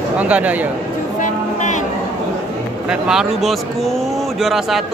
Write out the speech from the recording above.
Oh, enggak ada ya. Red Maru bosku, juara 1.